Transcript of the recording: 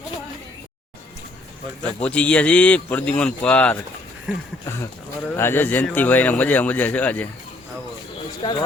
તો પહોંચી ગયા છીએ પ્રદ્યુમન પાર્ક. આજે જયંતિભાઈ ને મજા મજા છે આજે.